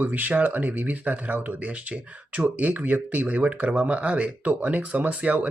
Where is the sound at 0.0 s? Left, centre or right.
Right.